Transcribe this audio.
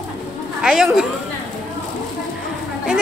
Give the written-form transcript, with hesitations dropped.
Ay, yung...